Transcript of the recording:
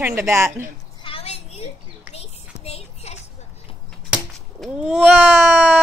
Turn to bat. Whoa!